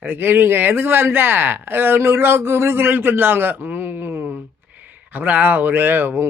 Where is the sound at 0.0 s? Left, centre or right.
Right.